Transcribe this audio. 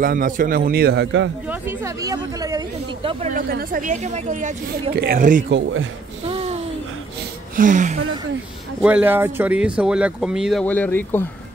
Las Naciones Unidas acá. Yo sí sabía porque lo había visto en TikTok, pero lo que no sabía es que Michael Jackson se dio. Qué rico, güey. Huele a chorizo, huele a comida, huele rico.